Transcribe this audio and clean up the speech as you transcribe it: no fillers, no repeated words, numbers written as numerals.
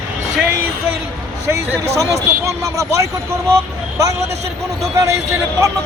সেই ইসরায়েলি সমস্ত পণ্য আমরা বয়কট করব। বাংলাদেশের কোনো দোকানে ইসরায়েলি পণ্য।